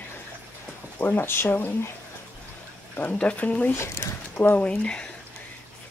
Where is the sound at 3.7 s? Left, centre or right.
Left.